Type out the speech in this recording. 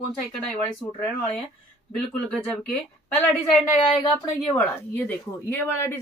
कौन सा कढ़ाई वाले सूट रहने वाले हैं, बिल्कुल गजब के। पहला डिजाइन आएगा अपना ये वाला, ये देखो ये वाला।